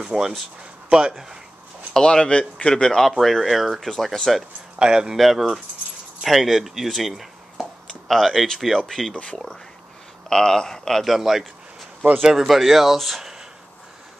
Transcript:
Ones, but a lot of it could have been operator error because, like I said, I have never painted using HVLP before. I've done like most everybody else.